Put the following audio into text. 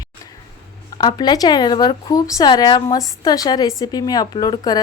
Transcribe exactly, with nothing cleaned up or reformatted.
आपल्या चॅनलवर खूप साऱ्या मस्त अशा रेसिपी मी अपलोड करत.